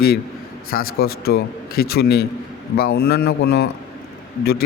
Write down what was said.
শ্বাসকষ্ট, খিঁচুনি বা অন্যান্য কোনো জটিল।